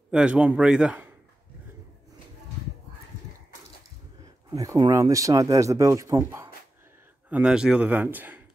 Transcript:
There's one breather. And I come around this side, there's the bilge pump, and there's the other vent.